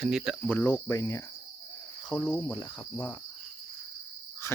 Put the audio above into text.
ชนิดบนโลกใบนี้ เขารู้หมดแหละครับว่า